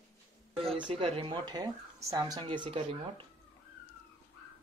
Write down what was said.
AC का remote है, Samsung AC का रिमोट।